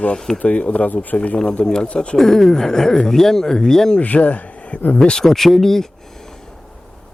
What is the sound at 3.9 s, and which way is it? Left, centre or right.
Speech, left.